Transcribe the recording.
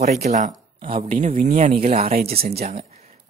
குறைக்கலாம் அப்படின்னு விஞ்ஞானிகள் ஆராய்ச்சி செஞ்சாங்க.